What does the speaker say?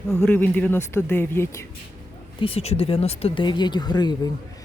Гривень 99, 1099 гривень.